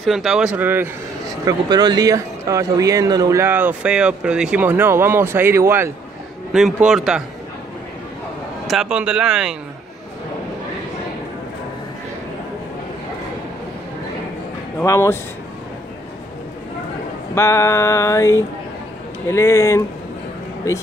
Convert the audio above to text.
Freedom Tower se recuperó el día, estaba lloviendo, nublado, feo, pero dijimos no, vamos a ir igual, no importa. Top on the line. Nos vamos. Bye. Belén.